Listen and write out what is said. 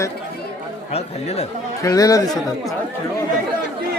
खेळलेलं दिसत आहे.